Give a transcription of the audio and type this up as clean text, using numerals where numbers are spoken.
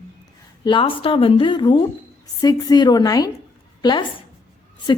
லாஸ்ட்டாக வந்து √609 ப்ளஸ்.